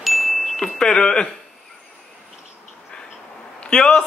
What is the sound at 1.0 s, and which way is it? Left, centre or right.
Speech, centre.